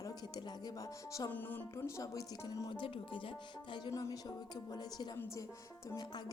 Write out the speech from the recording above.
খেতে লাগে বা সব নুন টুন সব ওই চিকেনের মধ্যে ঢুকে যায়। তাই জন্য আমি সৌভিককে বলেছিলাম যে তুমি আগে।